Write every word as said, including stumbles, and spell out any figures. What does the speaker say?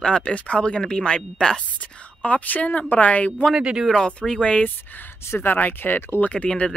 Up is probably gonna be my best option, but I wanted to do it all three ways so that I could look at the end of the